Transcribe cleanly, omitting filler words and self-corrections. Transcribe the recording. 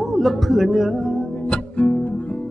ละเพื่อนเอ๋ย